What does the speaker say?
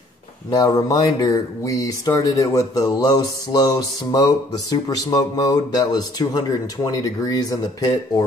Now, reminder, we started it with the low, slow smoke, the super smoke mode. That was 220 degrees in the pit or